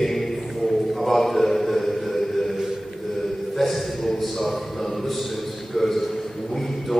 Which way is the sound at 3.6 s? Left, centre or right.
Centre.